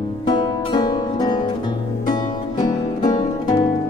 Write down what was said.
(no speech)